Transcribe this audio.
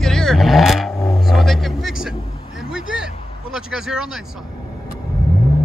It here so they can fix it. And we did. We'll let you guys hear on the inside.